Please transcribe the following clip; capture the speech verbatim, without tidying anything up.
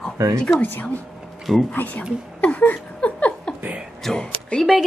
Right. Where'd you go, Shelby? Ooh. Hi, Shelby. Bad dog. Are you big?